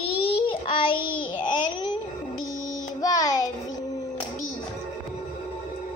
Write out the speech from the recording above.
Windy, windy.